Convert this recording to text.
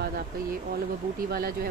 बाद आपका ये ऑल ओवर बूटी वाला जो है।